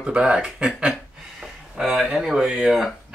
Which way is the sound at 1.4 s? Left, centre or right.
Centre.